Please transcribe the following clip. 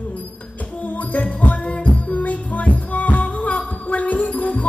กูจะทนไม่ถอยท้อ วันนี้กูข